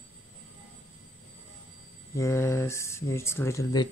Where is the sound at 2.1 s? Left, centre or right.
Centre.